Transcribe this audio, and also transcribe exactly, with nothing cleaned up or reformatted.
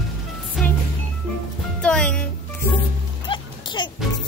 Doink.